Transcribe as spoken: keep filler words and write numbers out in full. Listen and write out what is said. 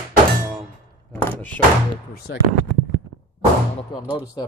Um, I'm gonna show you here for a second. I don't know if y'all noticed that.